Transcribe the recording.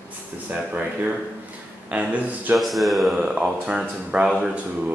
It's this app right here. And this is just an alternative browser to